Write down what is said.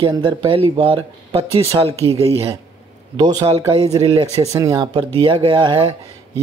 के अंदर पहली बार 25 साल की गई है। 2 साल का एज रिलैक्सेशन यहाँ पर दिया गया है।